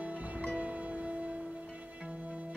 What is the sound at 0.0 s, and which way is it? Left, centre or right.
Music, right.